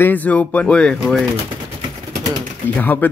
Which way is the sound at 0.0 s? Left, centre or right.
Left.